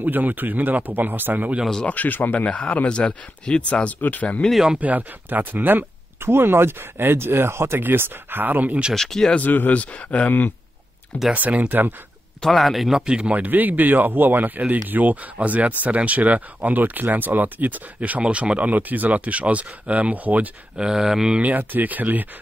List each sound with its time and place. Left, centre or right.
0.0 s speech: right
1.9 s speech: left
2.4 s speech: left
4.0 s speech: left
4.7 s speech: right
7.8 s speech: right
8.9 s speech: centre
9.3 s speech: left
11.3 s speech: right
12.4 s speech: centre
13.3 s speech: right
20.7 s speech: centre
21.4 s speech: right